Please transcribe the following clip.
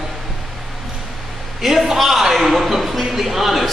If I were completely honest,